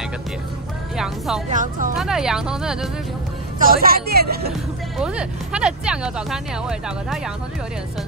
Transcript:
一个点？洋葱，洋葱，它的洋葱真的就是早餐店的，不是，它的酱有早餐店的味道，可是它洋葱就有点生。